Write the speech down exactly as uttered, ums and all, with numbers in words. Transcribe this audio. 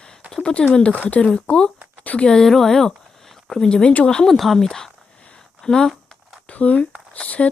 첫 번째 면도 그대로 있고 두 개가 내려와요. 그러면 이제 왼쪽을 한 번 더 합니다. 하나, 둘, 셋.